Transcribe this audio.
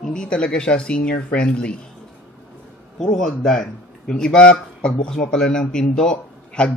Hindi talaga siya senior friendly. Puro hagdan. Yung iba, pagbukas mo pala ng pinto,